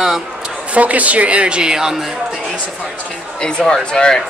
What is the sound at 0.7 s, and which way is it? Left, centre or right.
Speech, right.